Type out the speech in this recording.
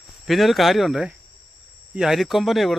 പിന്നെ ഒരു കാര്യമുണ്ടേ, ഈ അരിക്കൊമ്പനെ ഇവിടെ.